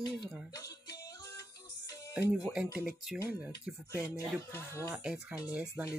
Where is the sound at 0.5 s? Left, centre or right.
Left.